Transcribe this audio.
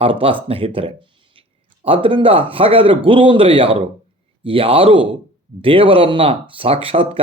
ಅರ್ಥ ಸ್ನೇಹಿತರೆ. ಆದ್ದರಿಂದ ಹಾಗಾದರೆ ಗುರು ಅಂದರೆ ಯಾರು? ಯಾರು ದೇವರನ್ನು ಸಾಕ್ಷಾತ್ಕಾರ.